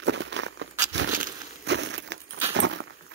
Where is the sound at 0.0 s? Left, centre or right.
Right.